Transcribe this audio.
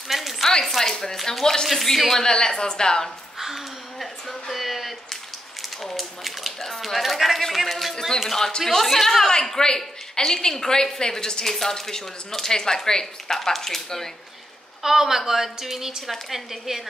Melons. I'm excited for this, and watch this be the one that lets us down. Oh, that smells good. Oh my god, that smells like actual melons. It's not even artificial. You know how like grape, anything grape flavor just tastes artificial, it does not taste like grapes. That battery's going. Yeah. Oh my god, do we need to like end it here now?